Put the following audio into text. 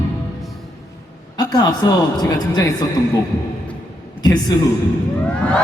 아까 앞서 제가 등장했었던 곡 Guess Who.